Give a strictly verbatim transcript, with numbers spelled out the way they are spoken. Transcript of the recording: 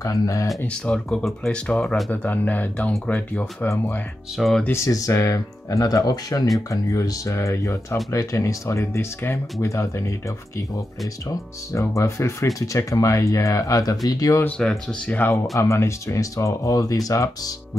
Can uh, install Google Play Store rather than uh, downgrade your firmware. So this is uh, another option. You can use uh, your tablet and install this game without the need of Google Play Store. So uh, feel free to check my uh, other videos uh, to see how I managed to install all these apps.